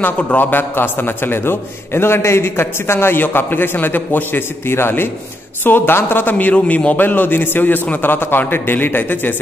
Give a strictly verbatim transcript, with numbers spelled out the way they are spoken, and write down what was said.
నాకు డ్రాబ్యాక్ కాస్త నచ్చలేదు, ఎందుకంటే ఇది ఖచ్చితంగా ఈ యొక్క అప్లికేషన్ అయితే పోస్ట్ చేసి తీరాలి. సో దాని తర్వాత మీరు మీ మొబైల్లో దీన్ని సేవ్ చేసుకున్న తర్వాత కావాలంటే డెలీట్ అయితే చేసే.